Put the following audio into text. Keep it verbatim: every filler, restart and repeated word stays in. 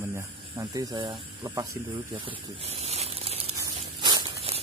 Ya. Nanti saya lepasin dulu dia pergi.